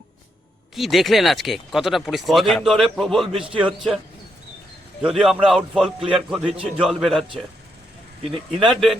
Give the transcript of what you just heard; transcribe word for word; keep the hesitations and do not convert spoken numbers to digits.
কি দেখলেন আজকে, কতটা পরিস্থিতি খারাপ? কদিন ধরে প্রবল বৃষ্টি হচ্ছে, যদিও আমরা আউটফল ক্লিয়ার করে দিচ্ছি, জল বেরাচ্ছে, কিন্তু ইনার ড্রেন।